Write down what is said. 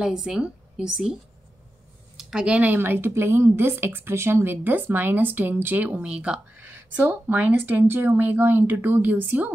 You see, again I am multiplying this expression with this minus 10j omega. So minus 10j omega into 2 gives you